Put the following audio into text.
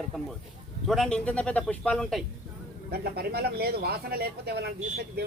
చూడండి, ఇంత పెద్ద పుష్పాలు ఉంటాయి, దాంట్లో పరిమళం లేదు, వాసన లేకపోతే ఎవరైనా తీసుకొచ్చి దేవుని.